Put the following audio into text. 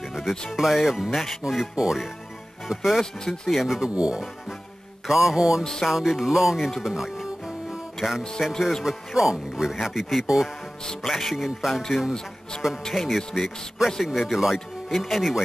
In a display of national euphoria, the first since the end of the war. Car horns sounded long into the night. Town centers were thronged with happy people, splashing in fountains, spontaneously expressing their delight in any way.